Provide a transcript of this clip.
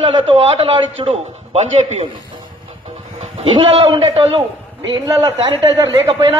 పిల్లలతో ఆటలాడిచ్చుడు బంద్ చేపియండి. ఇళ్లల్లో ఉండేటోళ్ళు మీ ఇళ్లల్లో శానిటైజర్ లేకపోయినా.